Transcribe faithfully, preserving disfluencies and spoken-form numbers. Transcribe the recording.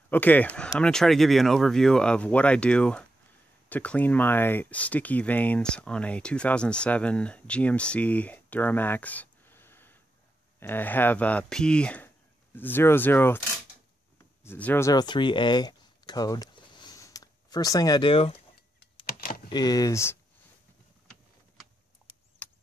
Okay, I'm gonna try to give you an overview of what I do to clean my sticky vanes on a two thousand seven G M C Duramax. I have a P zero zero zero zero three A code. First thing I do is